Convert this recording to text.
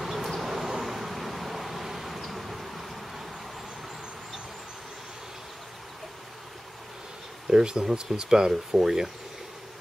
There's the huntsman spider for you.